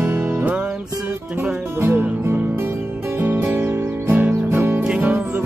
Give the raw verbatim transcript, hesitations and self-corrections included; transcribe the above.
I'm sitting by the river and I'm looking on the